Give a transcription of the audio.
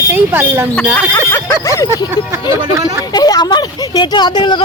পারলাম না। আমার এটা অর্ধেক লোক।